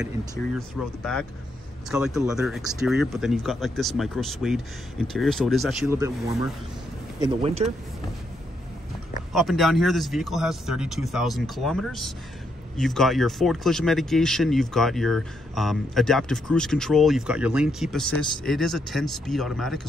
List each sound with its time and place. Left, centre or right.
0.6 s speech: centre; by 7.7 s right
9.3 s speech: centre